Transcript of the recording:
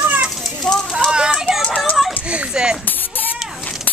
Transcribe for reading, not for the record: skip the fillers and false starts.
Oh, can I get another one? That's it.